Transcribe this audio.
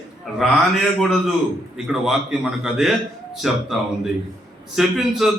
రానేకూడదు. ఇక్కడ వాక్యం మనకు అదే చెప్తా ఉంది. శపించొద్దు.